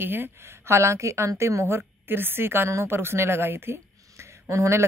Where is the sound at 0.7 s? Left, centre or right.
Right.